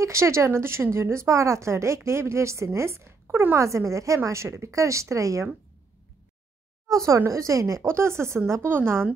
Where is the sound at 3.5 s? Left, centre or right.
Right.